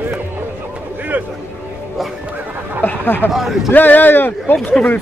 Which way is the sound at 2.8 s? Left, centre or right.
Left.